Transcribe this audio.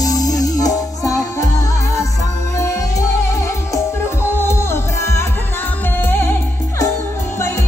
សោកាសង្វេព្រោះប្រាថ្នាពេកហឹងបី។